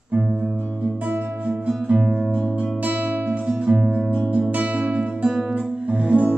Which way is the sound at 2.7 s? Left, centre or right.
Right.